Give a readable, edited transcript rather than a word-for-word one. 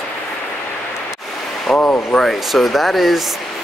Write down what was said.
All right, so that is